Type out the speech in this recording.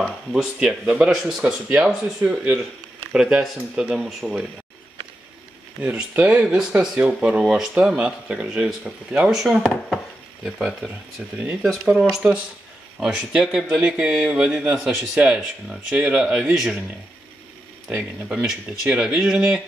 Bus tiek. Dabar aš viską supjaustysiu ir pratęsim tada mūsų laidą. Ir štai viskas jau paruošta. Matote, gražiai viską papjausčiau. Taip pat ir citrinytės paruoštos. O šitie kaip dalykai vadinas, aš išsiaiškinau. Čia yra avižirniai. Taigi, nepamirškite, čia yra avižirniai.